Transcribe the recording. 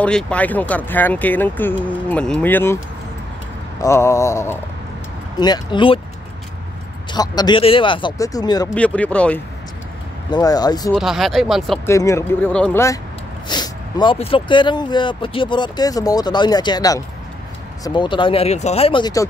រាយប៉ាយក្នុងការដ្ឋានគេហ្នឹងគឺមិនមានអ្នកលួចឆក់កទៀតអីទេបាទស្រុកគេគឺមានរបៀបរៀបរយហ្នឹងហើយ។ ហើយសួរថាហេតុអីបានស្រុកគេមានរបៀបរៀបរយម្ល៉េះ? មកពីស្រុកគេហ្នឹងវាប្រជាពលរដ្ឋគេសម្បូរទៅដោយអ្នកចេះដឹង សម្បូរទៅដោយអ្នករៀនសូត្រ ហើយបើគេចូល។